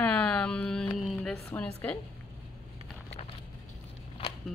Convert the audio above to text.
This one is good.